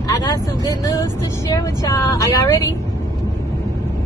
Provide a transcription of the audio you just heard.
I got some good news to share with y'all. Are y'all ready?